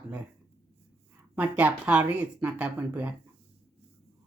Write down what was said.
เลย มาจากปารีสนะคะเพื่อนๆ